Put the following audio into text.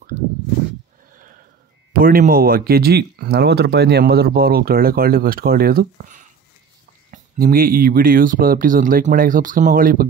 ಪೂರ್ಣಿಮಾ ಹೂವು ಕೆಜಿ 40 ರೂಪಾಯಿಂದ 80 ರೂಪಾಯಿವರೆಗೂ ಹೋಗ್ತದೆ. ಒಳ್ಳೆ quality, first quality ಅದು. ನಿಮಗೆ ಈ video useful, please ಒಂದು ಲೈಕ್ ಮಾಡಿ, ಸಬ್ಸ್ಕ್ರೈಬ್ ಮಾಡ್ಕೊಳ್ಳಿ.